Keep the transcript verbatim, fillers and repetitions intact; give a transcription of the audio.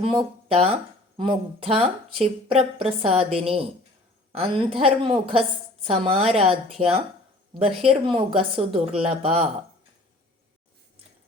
മുക്ത മുഗ്ധ ക്ഷിപ്രപ്രസാദിനി അന്തർമുഖ സമാരാധ്യ ബഹിർമുഖസുദുർലഭ.